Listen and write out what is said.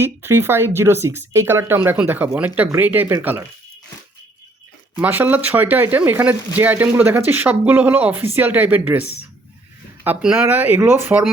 3506। এই কালারটা আমরা এখন দেখাবো, অনেকটা গ্রে টাইপের কালার। মাশাল্লাহ, ছয়টা আইটেম। এখানে যে আইটেমগুলো দেখাচ্ছি সবগুলো হলো অফিসিয়াল টাইপের ড্রেস। আপনারা এগুলো ফর্মাল।